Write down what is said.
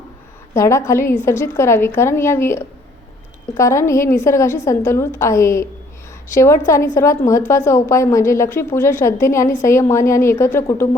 झाडाखाली विसर्जित करावी, कारण हे निसर्गाशी संतुलित आहे. शेवटचा आणि सर्वात महत्त्वाचा उपाय म्हणजे लक्ष्मीपूजन श्रद्धेने आणि संयमाने आणि एकत्र कुटुंब.